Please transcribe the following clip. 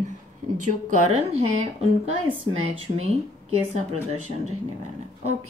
जो करण है उनका इस मैच में कैसा प्रदर्शन रहने वाला। ओके।